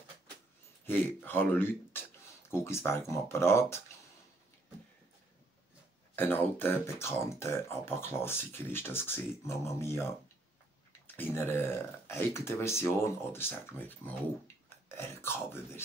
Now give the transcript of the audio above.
Hey, hallo Leute, Guggisberg am Apparat. Ein alter, bekannter ABBA-Klassiker ist das gewesen, Mamma Mia, in einer eigenen Version oder sagen wir mal einer Coverversion.